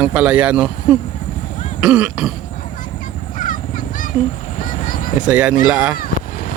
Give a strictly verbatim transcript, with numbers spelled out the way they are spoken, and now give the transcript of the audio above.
Ng palaya, no. Ang saya nila ah.